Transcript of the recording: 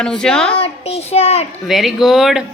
છે. T shirt. Very good.